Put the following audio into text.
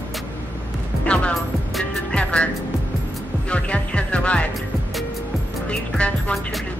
Hello, this is Pepper. Your guest has arrived. Please press 1 to confirm.